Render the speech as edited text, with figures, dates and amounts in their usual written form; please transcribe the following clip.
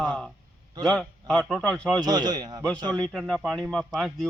હા, ટોટલ 6 જોઈએ. 200 લીટરના પાણીમાં 5 દિવસ.